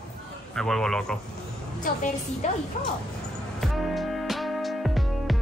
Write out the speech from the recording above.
Me vuelvo loco. Chopercito, hijo.